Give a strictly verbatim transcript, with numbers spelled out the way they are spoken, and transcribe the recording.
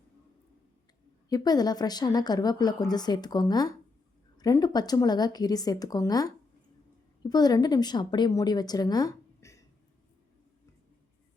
இப்போ இதில் ஃப்ரெஷ்ஷான கருவேப்பிலை கொஞ்சம் சேர்த்துக்கோங்க. ரெண்டு பச்சை மிளகா கீரி சேர்த்துக்கோங்க. இப்போ ரெண்டு நிமிஷம் அப்படியே மூடி வச்சுருங்க.